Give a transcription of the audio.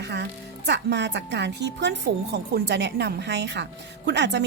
นะคะจะมาจากการที่เพื่อนฝูงของคุณจะแนะนำให้ค่ะ คุณอาจจะมี